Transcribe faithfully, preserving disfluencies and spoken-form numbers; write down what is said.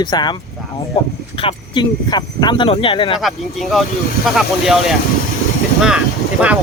สิบสาม สาม อ๋อขับจริงขับตามถนนใหญ่เลยนะ ถ้าขับจริง ๆ ก็อยู่ถ้าขับคนเดียวเลยสิบห้าสิบห้า.